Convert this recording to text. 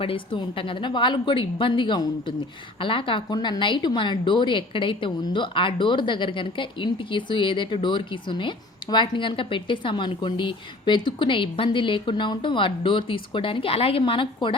పడేస్తూ ఉంటాం కదండి, వాళ్ళకి కూడా ఇబ్బందిగా ఉంటుంది. అలా కాకుండా నైట్ మన డోర్ ఎక్కడైతే ఉందో ఆ డోర్ దగ్గర కనుక ఇంటి కీసు ఏదైతే డోర్ కీస్ ఉన్నాయో వాటిని కనుక పెట్టేసామనుకోండి, వెతుక్కునే ఇబ్బంది లేకుండా ఉంటాం వాటి డోర్ తీసుకోవడానికి. అలాగే మనకు కూడా.